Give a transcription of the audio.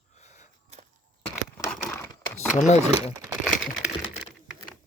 Sanai.